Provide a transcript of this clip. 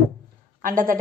Under the